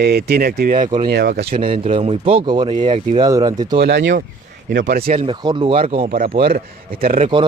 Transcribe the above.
Tiene actividad de colonia de vacaciones dentro de muy poco, bueno, y hay actividad durante todo el año y nos parecía el mejor lugar como para poder reconocer.